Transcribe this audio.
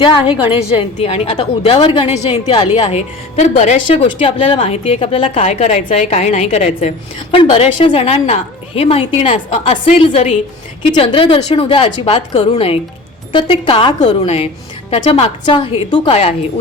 उद्या आहे गणेश जयंती आणि आता उद्यावर गणेश जयंती आली आहे, तर बऱ्याचशा गोष्टी आपल्याला माहिती आहे की आपल्याला काय करायचं आहे, काय नाही करायचं आहे. पण बऱ्याचशा जणांना हे माहिती असेल जरी की चंद्रदर्शन उद्या अजिबात करू नये, तर ते का करू नये, त्याच्या मागचा हेतू काय आहे?